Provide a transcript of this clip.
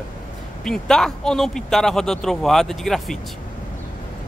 Pintar ou não pintar a roda trovoada de grafite?